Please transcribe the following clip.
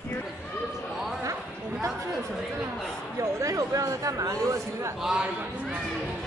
啊，我们当时有绳子吗？有，但是我不知道在干嘛，离我挺远的。